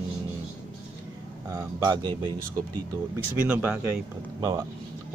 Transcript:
Bagay ba yung scope dito. Ibig sabihin ng bagay, bawa,